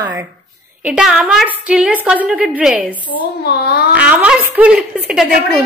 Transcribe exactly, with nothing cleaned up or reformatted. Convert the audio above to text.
এটা আমার children's কজনকের dress. ও মা, আমার স্কুল ড্রেস এটা দেখুন।